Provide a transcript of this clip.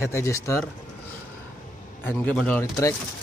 Head adjuster, hand grip model retract.